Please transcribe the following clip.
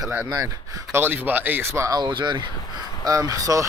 At like 9. I got to leave about 8. It's about an hour journey. So.